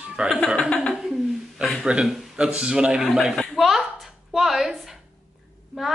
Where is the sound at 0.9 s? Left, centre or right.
Centre.